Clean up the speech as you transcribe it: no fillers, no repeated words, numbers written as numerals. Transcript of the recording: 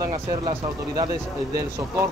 Hacer las autoridades del socorro.